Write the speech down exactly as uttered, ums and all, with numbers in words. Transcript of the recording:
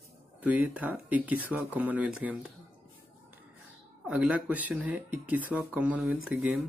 तो ये था इक्कीसवां कॉमनवेल्थ गेम था। अगला क्वेश्चन है, इक्कीसवां कॉमनवेल्थ गेम।